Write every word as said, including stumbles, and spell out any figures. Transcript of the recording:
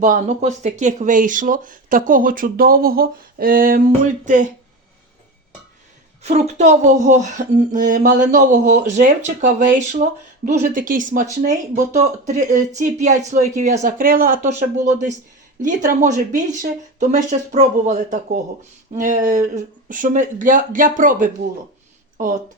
Банок ось таких вийшло, такого чудового е, мультифруктового е, малинового живчика вийшло. Дуже такий смачний, бо то три, е, ці п'ять слойків я закрила, а то ще було десь літра, може більше, то ми ще спробували такого, е, що ми для, для проби було. От.